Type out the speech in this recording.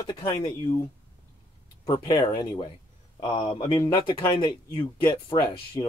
The kind that you prepare anyway. I mean, not the kind that you get fresh.